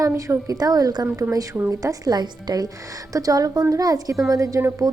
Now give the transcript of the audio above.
আমি Sangeeta, welcome to my Sangeeta's lifestyle. তো চলো বন্ধুরা, আজকে তোমাদের জন্য